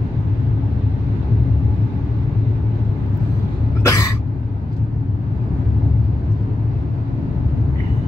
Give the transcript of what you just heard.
(no speech)